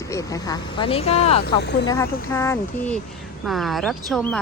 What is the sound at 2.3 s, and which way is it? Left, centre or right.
Speech, centre.